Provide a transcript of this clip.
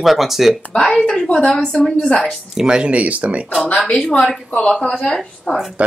Que vai acontecer? Vai transbordar, vai ser um desastre. Imaginei isso também. Então, na mesma hora que coloca, ela já estoura. Tá.